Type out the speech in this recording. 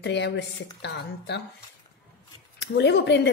3,70 euro. Volevo prendere